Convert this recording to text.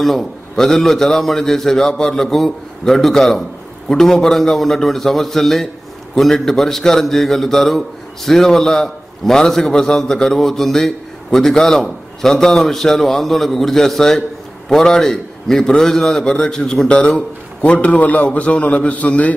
ప్రజల్లో చలామణి చేసే వ్యాపారులకు గడ్డు కాలం. కుటుంబ పరంగా ఉన్నటువంటి సమస్యల్ని కొన్నింటిని పరిష్కారం చేయగలుగుతారు. స్త్రీల వల్ల మానసిక ప్రశాంతత కరువవుతుంది. కొద్ది కాలం సంతాన విషయాలు ఆందోళనకు గురి చేస్తాయి. పోరాడి మీ ప్రయోజనాన్ని పరిరక్షించుకుంటారు. కోర్టుల వల్ల ఉపశమనం లభిస్తుంది.